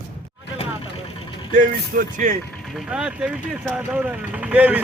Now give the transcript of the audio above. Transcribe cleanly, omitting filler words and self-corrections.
2306. 23.